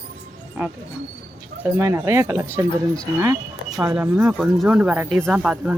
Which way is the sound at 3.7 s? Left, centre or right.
Centre.